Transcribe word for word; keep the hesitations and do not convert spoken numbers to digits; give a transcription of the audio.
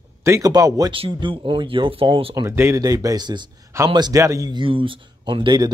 Think about what you do on your phones on a day-to-day basis, how much data you use on a day-to-day.